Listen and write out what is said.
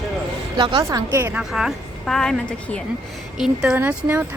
แล้วก็สังเกตนะคะ ป้ายมันจะเขียน International.